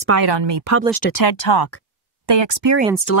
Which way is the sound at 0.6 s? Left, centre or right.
Right.